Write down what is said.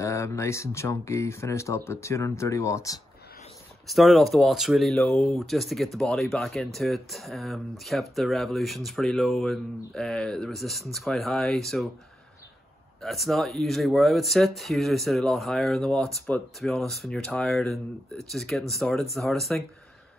Nice and chunky, finished up at 230 watts. Started off the watts really low just to get the body back into it. Kept the revolutions pretty low and the resistance quite high. So that's not usually where I would sit. Usually sit a lot higher in the watts, but to be honest, when you're tired and it's just getting started is the hardest thing.